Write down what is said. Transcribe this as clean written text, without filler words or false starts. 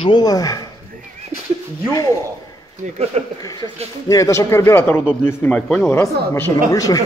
Тяжелая. Йо! Не, это чтоб карбюратор удобнее снимать, понял? Раз, машина выше.